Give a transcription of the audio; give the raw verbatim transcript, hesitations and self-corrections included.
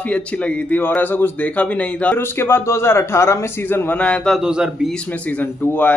अच्छी लगी थी और ऐसा कुछ देखा भी नहीं था। फिर उसके बाद दो हज़ार अठारह में सीजन वन आया था, दो हज़ार बीस में सीजन टू आया।